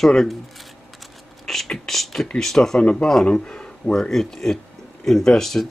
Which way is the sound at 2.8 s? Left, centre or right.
Left.